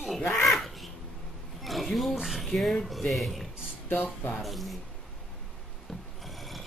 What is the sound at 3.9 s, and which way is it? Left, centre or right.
Speech, left.